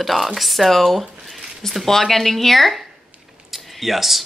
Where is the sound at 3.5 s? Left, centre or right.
Centre.